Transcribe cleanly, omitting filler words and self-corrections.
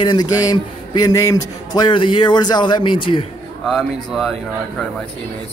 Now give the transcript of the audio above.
In the game, being named Player of the Year, what does all that mean to you? It means a lot. You know, I credit my teammates.